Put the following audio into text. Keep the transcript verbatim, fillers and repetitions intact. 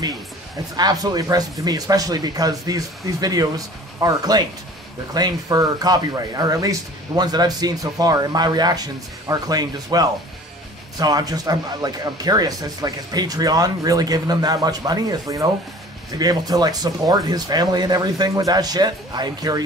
Me. It's absolutely impressive to me, especially because these, these videos are claimed. They're claimed for copyright, or at least the ones that I've seen so far, and my reactions are claimed as well. So I'm just, I'm like, I'm curious, is like, is Patreon really giving him that much money? Is, you know, to be able to like support his family and everything with that shit? I'm curious.